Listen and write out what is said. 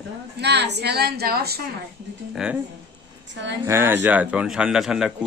না, স্যালাইন যাওয়ার সময়। হ্যাঁ হ্যাঁ, যায় তখন ঠান্ডা ঠান্ডা।